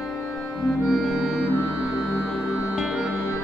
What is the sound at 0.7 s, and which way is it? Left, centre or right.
Music, centre.